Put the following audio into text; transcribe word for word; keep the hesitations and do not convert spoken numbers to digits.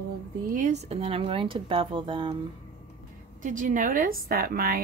All of these, and then I'm going to bevel them. Did you notice that my